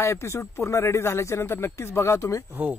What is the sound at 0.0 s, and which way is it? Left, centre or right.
Speech, left.